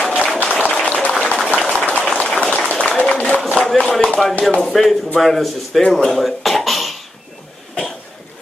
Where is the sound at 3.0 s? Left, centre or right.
Left.